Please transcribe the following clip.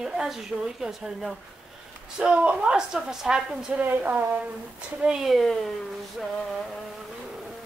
As usual, you guys already know. So, a lot of stuff has happened today. Today is,